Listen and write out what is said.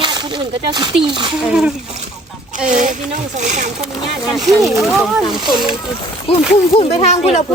คนอื่นก็เจ้าสิตี เออ พี่น้องสองสามคนญาติกันที่ สองสามคน พุ่นพุ่นพุ่นไปทางพุ่นละ